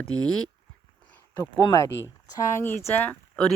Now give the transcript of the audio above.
어디 도꼬마리, 창이자.